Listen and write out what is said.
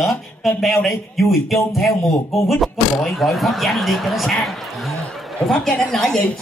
Tên beo để vui chôn theo mùa Covid, có gọi gọi pháp danh đi cho nó sang. Rồi pháp danh anh là cái gì?